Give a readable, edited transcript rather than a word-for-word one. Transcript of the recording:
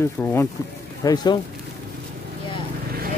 For 1 peso? Yeah.